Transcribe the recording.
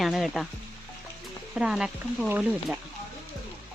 ആണ് കേട്ടോ, ഒരനക്കം പോലും ഇല്ല.